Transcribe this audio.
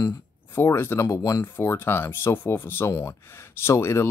4 is the number 1 4 times, so forth and so on. So it